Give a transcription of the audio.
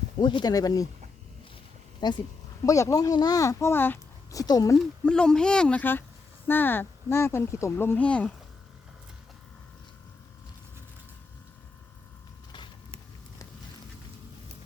อุ้ยเฮ็ดจังไดบัดนี้ จังสิบ่อยากลงให้หน้า เพราะว่าขี้ตมมันลมแห้งนะคะ หน้าเพิ่นขี้ตมลมแห้ง